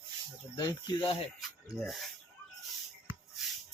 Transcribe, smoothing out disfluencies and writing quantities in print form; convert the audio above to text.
દહીં જાય.